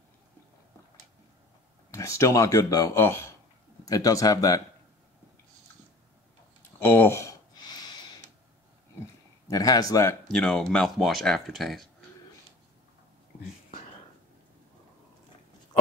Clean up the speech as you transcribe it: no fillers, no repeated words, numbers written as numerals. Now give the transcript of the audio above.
Still not good though. Oh, it does have that. Oh, it has that, you know, mouthwash aftertaste.